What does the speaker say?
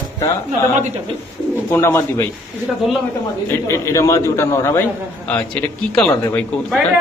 কোনটা মাদি ভাই? যেটা ধরলাম এটা মাদি। এটা মাদি, ওটা নর ভাই। আচ্ছা, এটা কি কালার রে ভাই কবুতরটা?